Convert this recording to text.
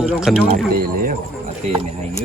Kan. Ate le, ate ni hai.